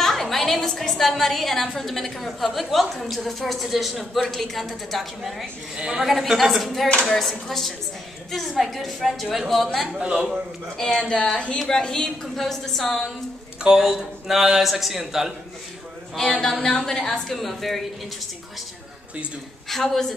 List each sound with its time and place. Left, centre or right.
0.0 s a woman's voice: centre
4.3 s a woman's voice: centre
5.8 s a man's voice: centre
6.0 s a woman's voice: centre
9.9 s a man's voice: centre
11.0 s a woman's voice: left
11.7 s a woman's voice: centre
13.6 s a man's voice: centre
16.2 s a woman's voice: centre
19.7 s a woman's voice: centre